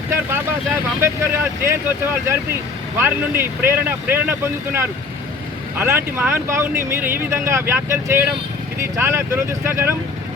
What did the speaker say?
Doctor Babasaheb Ambedkar గారి జయంత్యోత్సవాలు జరిపి వారి నుండి ప్రేరణ పొందుతున్నారు. అలాంటి మహానుభావుని మీరు ఈ విధంగా వ్యాఖ్యలు చేయడం ఇది చాలా దురదృష్టకరం.